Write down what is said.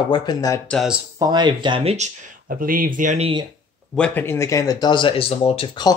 A weapon that does 5 damage. I believe the only weapon in the game that does that is the Molotov.